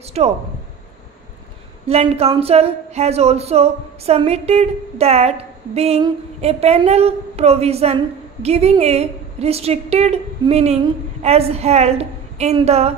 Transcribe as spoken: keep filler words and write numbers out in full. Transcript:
Stop. Learned Counsel has also submitted that being a penal provision giving a restricted meaning as held in the